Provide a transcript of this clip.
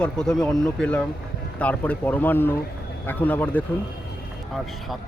প্রথমে অন্ন পেলাম, তারপরে পরমান্ন, এখন আবার দেখুন আর 7।